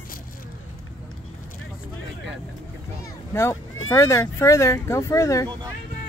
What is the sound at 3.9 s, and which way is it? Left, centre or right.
Speech, centre.